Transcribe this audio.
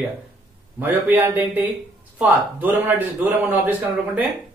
Myopia అంటే ఏంటి? Far, దూరం ఉన్న ఆబ్జెక్ట్స్ కనపడకుంటే.